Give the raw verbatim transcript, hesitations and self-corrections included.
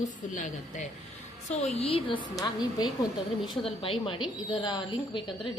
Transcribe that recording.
Useful ಆಗುತ್ತೆ. So ಈ ಡ್ರೆಸ್ನ ನೀವು ಬೇಕು ಅಂತಂದರೆ ಮೀಶೋದಲ್ಲಿ ಬೈ ಮಾಡಿ. ಇದರ ಲಿಂಕ್ ಬೇಕಂದರೆ.